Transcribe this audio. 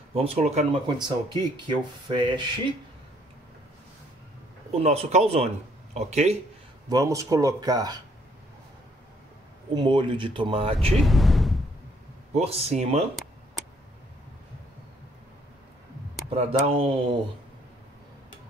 Vamos colocar numa condição aqui que eu feche o nosso calzone, ok? Vamos colocar o molho de tomate por cima para dar um